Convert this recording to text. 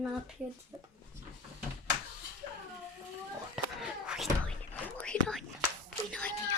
Ne yapıyor diye. Orada oyun oynuyor, oyun oynuyor, oyun oynuyor.